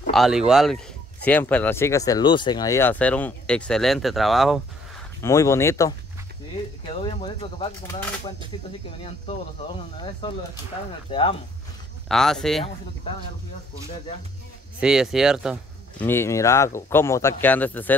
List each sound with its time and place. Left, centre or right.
0.1 s speech: centre
5.2 s speech: centre
9.9 s speech: centre
12.1 s speech: centre
14.8 s speech: centre
16.1 s speech: centre